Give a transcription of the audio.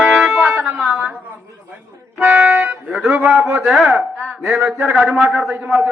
పోతున్నా మామ. ఎటు బాపోతే నేను వచ్చారు అటు మాట్లాడతా, ఇటు మాట్లాడతా.